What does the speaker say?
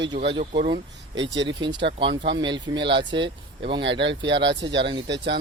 যোগাযোগ করুন। এই চেরি ফিঞ্চটা confirm male female আছে এবং অ্যাডাল্ট পেয়ার আছে। যারা নিতে চান।